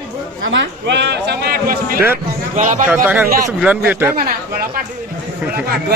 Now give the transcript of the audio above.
Sama? 2 sama 29. Det, gantangan ke-9 piye, Det? 28 dulu ini. 28.